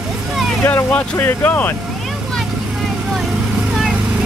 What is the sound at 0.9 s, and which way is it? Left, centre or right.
Speech, left.